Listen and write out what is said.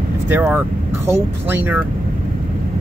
If there are coplanar